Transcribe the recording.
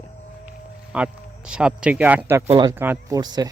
7 থেকে 8টা কলার কাঁধ পড়ছে।